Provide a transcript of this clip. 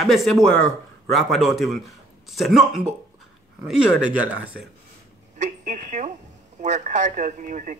I bet say boy rapper don't even say nothing but I hear the girl I say. The issue where Kartel's music.